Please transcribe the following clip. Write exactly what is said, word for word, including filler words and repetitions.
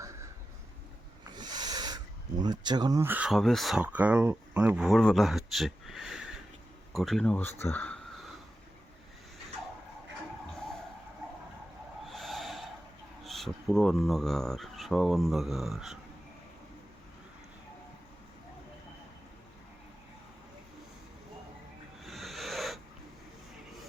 মনে হচ্ছে এখন সবে সকাল, মানে ভোরবেলা হচ্ছে। কঠিন অবস্থা, সব পুরো অন্ধকার, সব অন্ধকার।